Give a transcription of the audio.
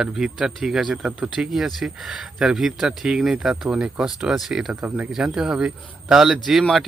ভিতটা ঠিক আছে তার তো ঠিকই আছে, যার ভিতটা ঠিক নেই তার তো অনেক কষ্ট আছে, এটা তো আপনাকে জানতে হবে। তাহলে যে মাটি